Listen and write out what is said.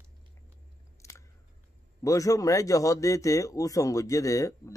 Boicók Mraijja hoódde íte usong goijjé de.